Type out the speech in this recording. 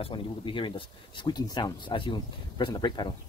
That's when you will be hearing those squeaking sounds as you press on the brake pedal.